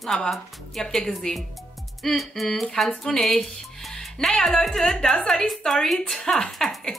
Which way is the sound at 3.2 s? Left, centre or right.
Centre.